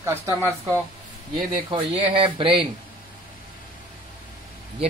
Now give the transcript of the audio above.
Customers को। ये देखो, ये है ब्रेन, ये।